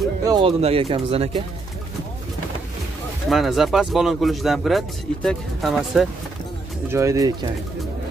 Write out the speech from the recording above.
Oldindagi akamizdan aka. Mana zapas balon ключ, домкрат, itak hammasi joyida ekan.